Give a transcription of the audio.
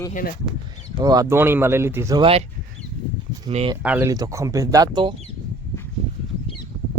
છે ને, હવે આ દોણીમાં લઈ લીધી જવાર ને આ લઈ લીધો ખંભે દાંતો.